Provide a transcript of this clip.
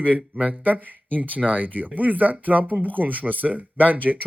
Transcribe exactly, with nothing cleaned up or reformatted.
vermekten imtina ediyor. Bu yüzden Trump'ın bu konuşması bence çok